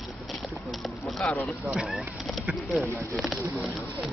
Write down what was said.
Makaron.